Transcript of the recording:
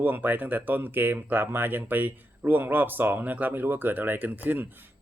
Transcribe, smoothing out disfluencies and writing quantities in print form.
ร่วงไปตั้งแต่ต้นเกมกลับมายังไปร่วงรอบ2นะครับไม่รู้ว่าเกิดอะไรกันขึ้น